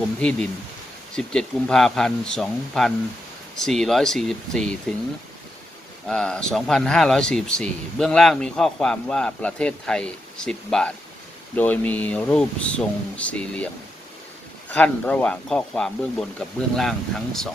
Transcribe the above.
รมที่ดิน 17 กุมภาพันธ์ 2444 ถึง 2544 เบื้องล่างมีข้อความว่าประเทศไทย 10 บาท โดยมีรูปทรงสี่เหลี่ยม คั่นระหว่างข้อความเบื้องบนกับเบื้องล่างทั้งสอง